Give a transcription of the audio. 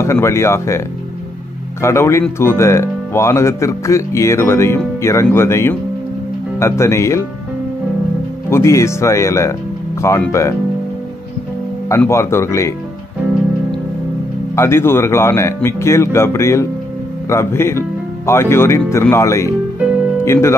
மகன் வழியாக கடவுளின் தூத வானகத்திற்கு ஏறுவதையும் இறங்குவதையும் நத்தனியேல் புதிய இஸ்ராயேலர் காண்ப. அன்பார்ந்தவர்களே, அதிதூதர்களான மிக்கேல், கப்ரியேல், ரபேல் ஆகியோரின் திருநாளை இன்று.